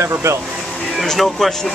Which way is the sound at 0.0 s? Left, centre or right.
Right.